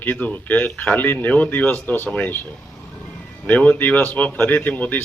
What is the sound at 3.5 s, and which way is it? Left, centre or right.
A man's voice, left.